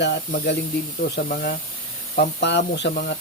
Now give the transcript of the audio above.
At magaling din ito sa mga pampamo sa mga